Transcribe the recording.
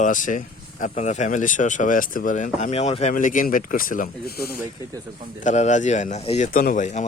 আসে, আপনারা ফ্যামিলি সহ সবাই আসতে পারেন। আমি আমার ফ্যামিলিকে ইনভাইট করছিলাম, তারা রাজি হয় না। এই যে তনু ভাই।